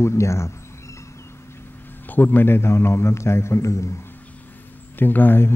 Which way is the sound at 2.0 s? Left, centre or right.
Left.